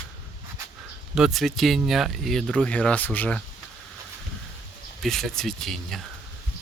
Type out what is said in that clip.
До цвітіння і другий раз уже після цвітіння.